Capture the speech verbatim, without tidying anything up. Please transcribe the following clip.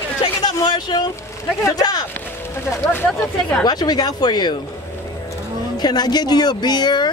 Take it up, Marshall. The top. Watch what we got for you. Can I get you a beer?